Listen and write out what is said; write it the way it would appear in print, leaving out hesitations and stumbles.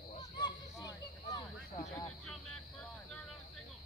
Good job, Max. First and third on a single.